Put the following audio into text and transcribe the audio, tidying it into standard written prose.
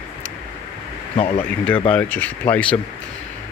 Not a lot you can do about it, just replace them.